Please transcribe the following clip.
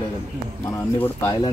లేదండి. మనం అన్నీ కూడా థాయిలాండ్.